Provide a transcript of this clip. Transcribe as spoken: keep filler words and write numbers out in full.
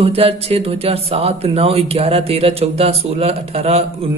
दो हज़ार छह, दो हज़ार सात, नौ, ग्यारह, तेरह, चौदह, सोलह, अठारह।